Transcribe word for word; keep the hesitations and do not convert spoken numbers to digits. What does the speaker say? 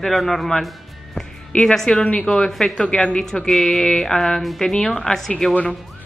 De lo normal. Y ese ha sido el único efecto que han dicho que han tenido, así que bueno.